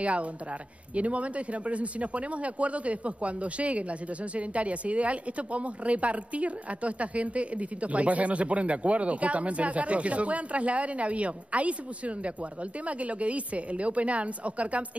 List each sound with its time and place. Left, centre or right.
0.0 s speech: right